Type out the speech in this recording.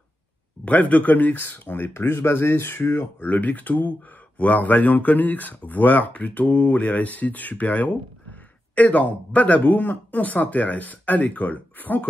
Bref de comics, on est plus basé sur le Big Two, voire Valiant Comics, voire plutôt les récits de super-héros. Et dans Badaboum, on s'intéresse à l'école franco.